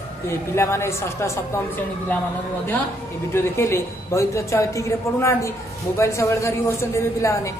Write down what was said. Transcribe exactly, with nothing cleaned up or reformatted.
ପିଲାମାନେ ଷଷ୍ଠ ସପ୍ତମ ଶ୍ରେଣୀ ପିଲାମାନଙ୍କୁ ମଧ୍ୟ ଏ ଭିଡ଼ିଓ ଦେଖେଇଲେ ବହି ତ ଛୁଆ ଠିକରେ ପଢୁନାହାନ୍ତି, ମୋବାଇଲ ସବୁବେଳେ ଧରିକି ବସୁଛନ୍ତି ଏବେ ପିଲାମାନେ।